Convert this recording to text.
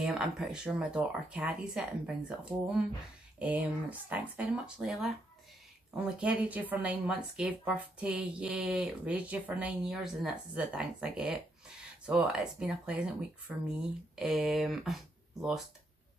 I'm pretty sure my daughter carries it and brings it home. So thanks very much, Layla. Only carried you for 9 months, gave birth to you, raised you for 9 years, and that's the thanks I get. So it's been a pleasant week for me. Lost